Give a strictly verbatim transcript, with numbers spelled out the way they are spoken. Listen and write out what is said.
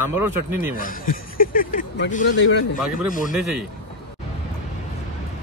सांभर और चटनी नहीं हुआ। बाकी पूरा दही वड़ा। बाकी पूरे बोंडे चाहिए।